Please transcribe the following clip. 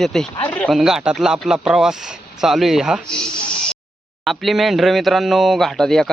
येते, पण घाटातला आपला प्रवास चालू आहे. हा आपली मेंढर मित्रांनो घाटात एका.